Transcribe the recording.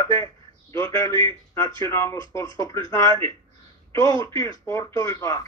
Dodeli nacionalno sportsko priznanje. To u tim sportovima.